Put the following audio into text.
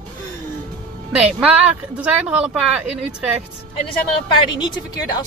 Nee, maar er zijn er al een paar in Utrecht. En er zijn er een paar die niet de verkeerde